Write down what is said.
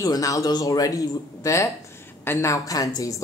Ronaldo's already there, and now Kante's the